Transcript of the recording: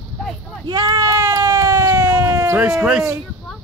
Yay! Grace, Grace.